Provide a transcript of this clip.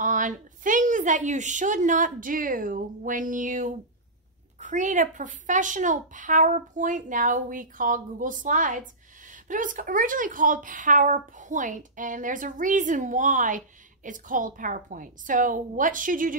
On things that you should not do when you create a professional PowerPoint. Now we call Google Slides, but it was originally called PowerPoint, and there's a reason why it's called PowerPoint. So what should you do?